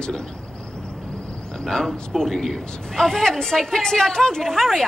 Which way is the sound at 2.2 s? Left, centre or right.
Centre.